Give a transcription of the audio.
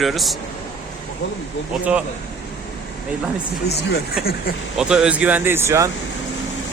Bakalım. Oto neydi lan ismi? Özgüven. Oto Özgüven'deyiz şu an.